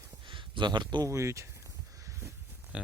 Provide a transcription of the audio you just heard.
Загартовують.